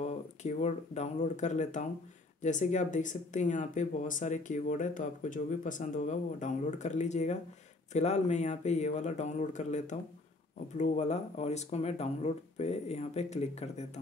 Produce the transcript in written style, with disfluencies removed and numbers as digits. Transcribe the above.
Keyboard download कर लेता हूँ। जैसे कि आप देख सकते हैं यहाँ पे बहुत सारे कीबोर्ड है, तो आपको जो भी पसंद होगा वो डाउनलोड कर लीजिएगा। फ़िलहाल मैं यहाँ पे ये वाला डाउनलोड कर लेता हूँ, ब्लू वाला, और इसको मैं डाउनलोड पे यहाँ पे क्लिक कर देता हूँ।